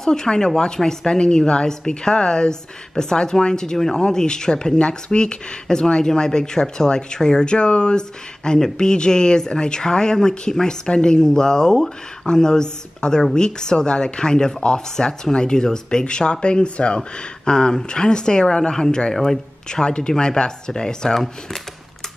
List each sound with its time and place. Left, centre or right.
0.0 s speech: centre
17.5 s speech: centre
19.1 s speech: centre